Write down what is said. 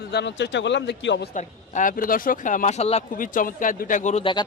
জানার চেষ্টা করলাম যে কি অবস্থা। প্রিয় দর্শক, মাশাআল্লাহ খুবই চমৎকার দুইটা গরু দেখা।